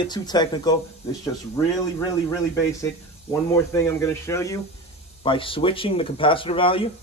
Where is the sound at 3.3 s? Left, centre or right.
Centre.